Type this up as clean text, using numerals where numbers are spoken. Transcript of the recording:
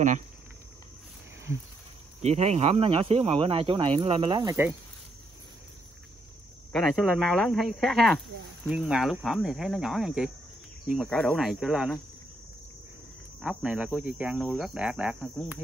Nè. Chị thấy hổm nó nhỏ xíu mà bữa nay chỗ này nó lên mới lớn nè chị. Cái này số lên mau lớn thấy khác ha. Nhưng mà lúc hổm thì thấy nó nhỏ nha chị. Nhưng mà cỡ độ này trở lên á. Ốc này là của chị Trang nuôi rất đạt đạt cũng.